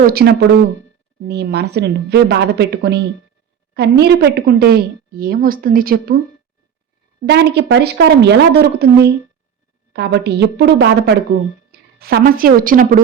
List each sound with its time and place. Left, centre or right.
0.0 s a woman's voice: right
7.3 s a woman's voice: right